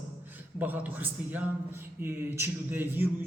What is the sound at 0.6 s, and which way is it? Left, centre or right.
A man's voice, centre.